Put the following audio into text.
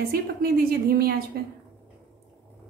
ऐसे ही पकने दीजिए धीमी आंच पे।